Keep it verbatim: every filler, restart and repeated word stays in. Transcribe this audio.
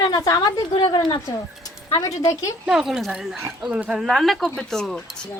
নাচো, আমার দিক ঘুরে ঘুরে নাচো, আমি একটু দেখি। না, ওগুলো জানে না, ওগুলো জানে না, রান্না করবে তো।